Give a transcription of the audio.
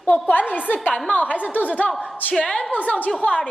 我管你是感冒还是肚子痛，全部送去化疗。